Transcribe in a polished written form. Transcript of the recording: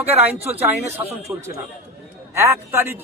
আইন চলছে, আইনের শাসন চলছে না। 1 তারিখ।